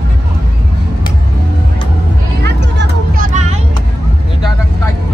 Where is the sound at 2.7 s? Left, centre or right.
Right.